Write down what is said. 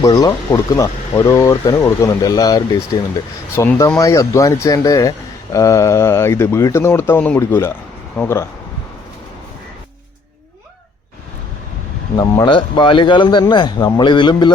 വെള്ളം കൊടുക്കുന്ന ഓരോരുത്തരും കൊടുക്കുന്നുണ്ട്, എല്ലാവരും ടേസ്റ്റ് ചെയ്യുന്നുണ്ട്. സ്വന്തമായി അധ്വാനിച്ചതിന്റെ ഇത് വീട്ടിൽ നിന്ന് കൊടുത്താൽ ഒന്നും കുടിക്കൂല. നോക്കറ, നമ്മളെ ബാല്യകാലം തന്നെ നമ്മളിതിലും.